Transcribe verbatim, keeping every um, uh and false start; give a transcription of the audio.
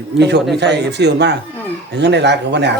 มีโชคมีชัย เอฟ ซี โอนมาให้เงินได้หลายก็บ่แน่